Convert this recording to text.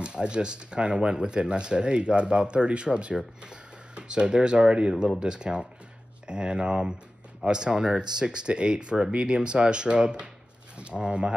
I just kind of went with it and I said, hey, you got about 30 shrubs here. So there's already a little discount. And I was telling her it's 6 to 8 for a medium-sized shrub. I